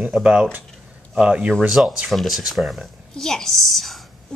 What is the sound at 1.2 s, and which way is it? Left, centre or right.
Speech, right.